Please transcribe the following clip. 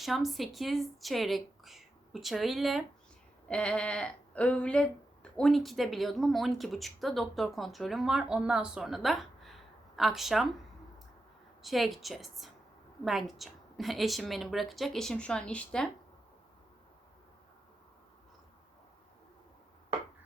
Akşam 8 çeyrek uçağı ile öğle 12'de biliyordum ama 12.30'da doktor kontrolüm var. Ondan sonra da akşam şeye gideceğiz. Ben gideceğim. Eşim beni bırakacak. Eşim şu an işte.